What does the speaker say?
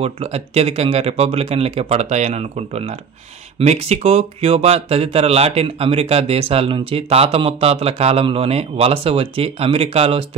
ఓట్లు అత్యధికంగా రిపబ్లికన్లకే పడతాయని అనుకుంటున్నారు. మెక్సికో, క్యూబా తదితర లాటిన్ అమెరికా దేశాల నుంచి తాత ముత్తాతల కాలంలోనే వలస వచ్చి అమెరికాలో